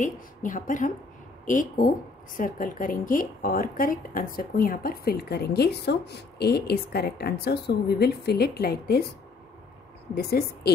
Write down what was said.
यहाँ पर हम ए को सर्कल करेंगे और करेक्ट आंसर को यहाँ पर फिल करेंगे। So A is correct answer, so we will fill it like this. This is A.